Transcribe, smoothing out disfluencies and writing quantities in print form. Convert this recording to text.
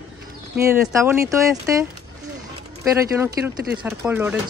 Miren, está bonito este, pero yo no quiero utilizar colores.